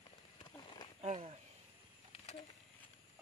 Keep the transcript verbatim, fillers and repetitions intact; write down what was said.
À.